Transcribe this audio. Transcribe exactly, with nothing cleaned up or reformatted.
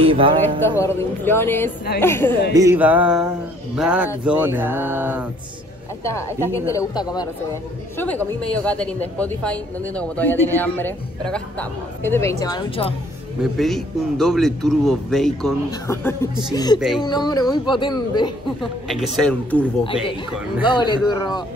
Viva. Estos gordinflones. ¡Viva McDonald's! A esta, a esta gente le gusta comerse. Yo me comí medio catering de Spotify, no entiendo cómo todavía tiene hambre, pero acá estamos. ¿Qué te pediste, Manucho? Me pedí un doble turbo bacon sin bacon. Tiene un nombre muy potente. Hay que ser un turbo bacon. Un doble turbo.